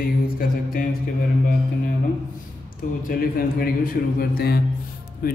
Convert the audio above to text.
Use कर सकते हैं उसके बारे में बात करने वाला हूँ। तो चलिए फ्रेंड्स, वीडियो को शुरू करते हैं।